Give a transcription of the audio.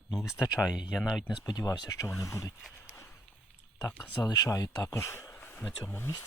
Ну, вистачає. Я навіть не сподівався, що вони будуть. Так, залишаю також на цьому місці.